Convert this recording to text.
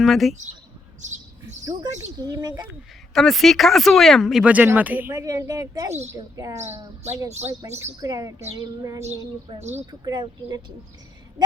માંથી? શું કરતી હતી એ મેં કહ્યું. તમે શીખાશું એમ એ ભજનમાંથી? એ ભજન તે કહ્યું હતું કે આ ભજન કોઈ પણ ઠુકરાવે તો એમ મારી એની ઉપર હું ઠુકરાવતી નથી.